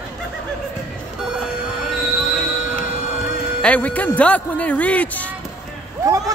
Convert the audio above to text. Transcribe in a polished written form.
Hey, we can duck when they reach. Come up.